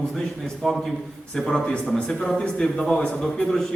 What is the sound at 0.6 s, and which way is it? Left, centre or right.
A man's voice, centre.